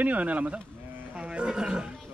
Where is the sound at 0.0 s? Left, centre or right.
Right.